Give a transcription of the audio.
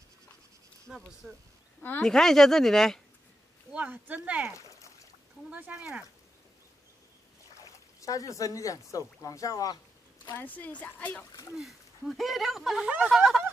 那不是。啊？你看一下这里嘞。哇，真的哎，通到下面了。下去深一点，手往下挖。我来试一下，哎呦，我有点怕。